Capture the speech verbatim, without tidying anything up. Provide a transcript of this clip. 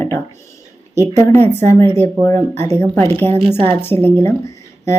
കേട്ടോ. ഇത്തവണ എക്സാം എഴുതിയപ്പോഴും അധികം പഠിക്കാനൊന്നും സാധിച്ചില്ലെങ്കിലും.